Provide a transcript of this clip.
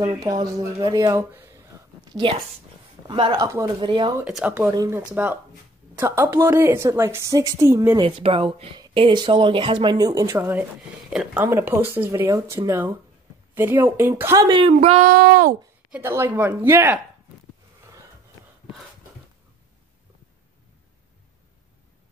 Let me pause this video. Yes, I'm about to upload a video. It's uploading. It's about to upload it. It's at like 60 minutes, bro. It is so long. It has my new intro on it. And I'm going to post this video to know. Video incoming, bro! Hit that like button. Yeah!